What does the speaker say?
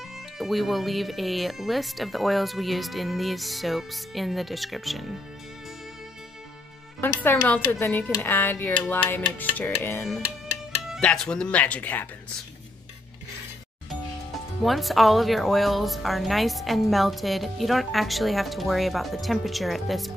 We will leave a list of the oils we used in these soaps in the description. Once they're melted, then you can add your lye mixture in. That's when the magic happens. Once all of your oils are nice and melted, you don't actually have to worry about the temperature at this